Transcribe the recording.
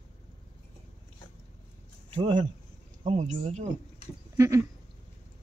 જો હે ને, હમું જોવે જો. હમ.